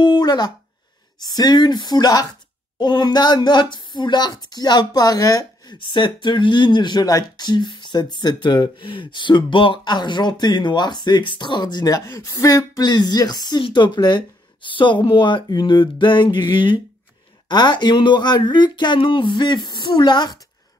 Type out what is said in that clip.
Ouh là là, c'est une full art. On a notre full art qui apparaît. Cette ligne, je la kiffe. Ce bord argenté et noir, c'est extraordinaire. Fais plaisir, s'il te plaît. Sors-moi une dinguerie. Ah, et on aura Lucanon V full art.